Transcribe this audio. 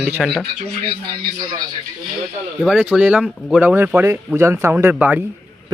কন্ডিশনটা। এবারে চলে এলাম গোডাউনের পরে উজান সাউন্ডের বাড়ি।